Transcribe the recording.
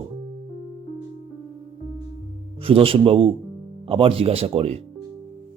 সুদর্শনবাবু আবার জিজ্ঞাসা করে।